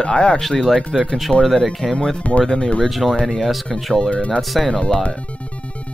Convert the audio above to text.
I actually like the controller that it came with more than the original NES controller, and that's saying a lot.